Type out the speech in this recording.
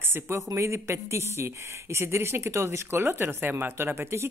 Που έχουμε ήδη πετύχει. Η συντήρηση είναι και το δυσκολότερο θέμα. Το να πετύχει.